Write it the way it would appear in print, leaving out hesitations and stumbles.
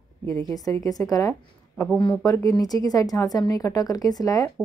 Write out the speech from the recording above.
ये देखिए इस तरीके से करा है। अब हम ऊपर के नीचे की साइड जहाँ से हमने इकट्ठा करके सिलाया।